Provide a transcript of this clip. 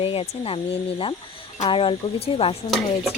হয়ে গেছে, নামিয়ে নিলাম। আর অল্প কিছুই বাসন হয়েছে।